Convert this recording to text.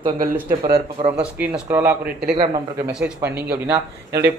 லிஸ்ட்டை பெற இருப்பவங்க ஸ்க்ரீனில் ஸ்க்ரோல் ஆகக்கூடிய டெலிகிராம் நம்பருக்கு மெசேஜ் பண்ணிங்க அப்படின்னா என்னுடைய.